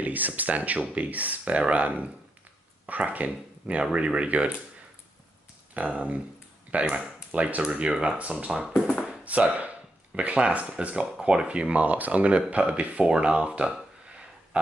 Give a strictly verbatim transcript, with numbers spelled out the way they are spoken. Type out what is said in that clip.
Substantial beasts. They're um, cracking, you know, really, really good. Um, but anyway, later review of that sometime. So the clasp has got quite a few marks. I'm gonna put a before and after.